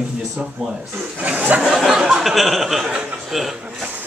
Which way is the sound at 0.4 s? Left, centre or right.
Right.